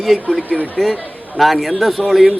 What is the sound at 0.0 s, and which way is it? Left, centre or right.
A man's voice, centre.